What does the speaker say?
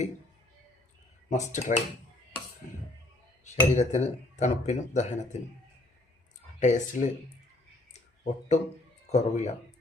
Must try. ശരീരത്തിന് തണുപ്പിനും ദഹനത്തിനും ടേസ്റ്റിൽ ഒട്ടും കുറവില്ല.